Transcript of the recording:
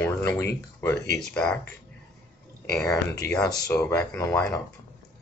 More than a week, but he's back. And yeah, so back in the lineup.